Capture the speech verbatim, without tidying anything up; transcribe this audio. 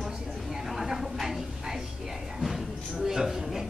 ご主人やろ、まだ他にいっぱい知り合いが上にね。